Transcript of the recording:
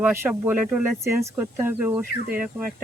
আবার সব বলে টলে চেঞ্জ করতে হবে ওষুধ, এরকম একটা।